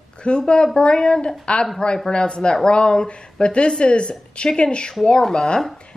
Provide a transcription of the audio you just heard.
Kubeh brand. I'm probably pronouncing that wrong, but this is chicken shawarma.